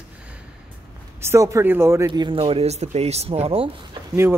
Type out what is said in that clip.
Still pretty loaded, even though it is the base model. New